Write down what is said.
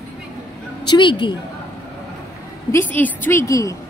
Twiggy. This is Twiggy.